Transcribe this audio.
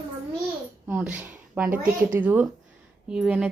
ನೋಡ್ರಿ, ಬಾಂಡೆ ತಿಕ್ಕಿಟ್ಟಿದ್ವು ಇವೇನೇ.